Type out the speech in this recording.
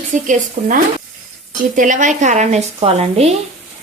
మిక్సీకి వేసుకున్న ఈ తెల్లవాయి కారాన్ని వేసుకోవాలండి.